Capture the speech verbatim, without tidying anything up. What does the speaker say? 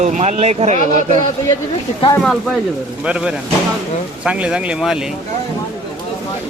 माल नाही खरा आहे आता. आता याच्यापेक्षा काय माल पाहिजे बरं? बरोबर आहे ना, चांगले चांगले माल आहे.